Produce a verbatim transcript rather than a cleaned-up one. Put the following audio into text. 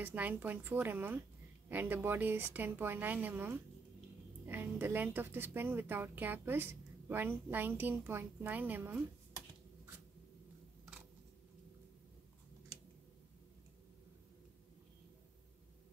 Is nine point four millimeters and the body is ten point nine millimeters, and the length of this pen without cap is one nineteen point nine millimeters.